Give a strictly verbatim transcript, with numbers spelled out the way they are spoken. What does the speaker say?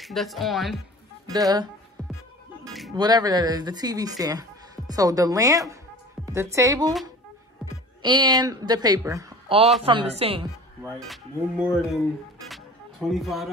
That's on the, whatever that is, the T V stand. So the lamp, the table, and the paper, all from right. the same. Right. No more than twenty-five.